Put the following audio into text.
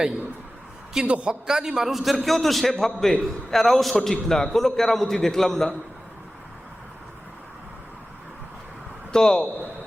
কিন্তু হক্কানি মানুষদেরকেও তো সে ভাববে এরাও সঠিক না, কোনো কেরামতি দেখলাম না। তো।